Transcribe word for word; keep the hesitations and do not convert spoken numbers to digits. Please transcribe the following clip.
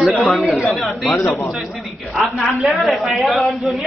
बाहर निकल जाओ, बाहर जाओ। आप नाम ले रहे F I R launch होनी है।